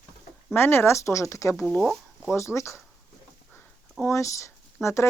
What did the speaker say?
У мене раз теж таке було. Козлик. Ось. На третій.